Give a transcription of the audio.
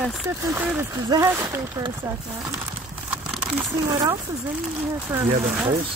Sifting through this disaster for a second. You see what else is in here for a minute. Yeah, that whole.